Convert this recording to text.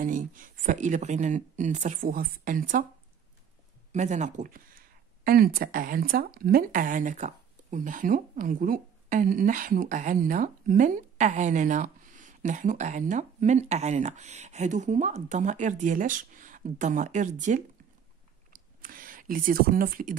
فإلا بغينا نصرفوها في أنت ماذا نقول؟ أنت أعنت من أعانك. ونحن نقولوا نحن أعنا من أعاننا، نحن أعنا من أعاننا. هادو هما الضمائر ديالاش؟ الضمائر ديال اللي تيدخلنا في.